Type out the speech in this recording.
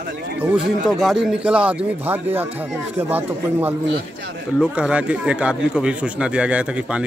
तो उस दिन तो गाड़ी निकला, आदमी भाग गया था, उसके बाद तो कोई मालूम नहीं। तो लोग कह रहा है कि एक आदमी को भी सूचना दिया गया था कि पानी।